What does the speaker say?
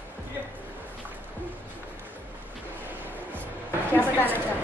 क्या बताना चाहते?